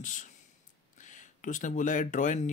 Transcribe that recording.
तो उसने बोला है draw.